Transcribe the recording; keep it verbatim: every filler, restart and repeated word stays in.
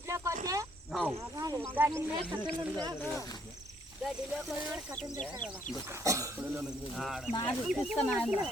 నాది.